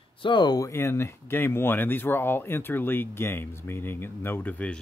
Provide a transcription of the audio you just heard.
So in game one, and these were all interleague games, meaning no division.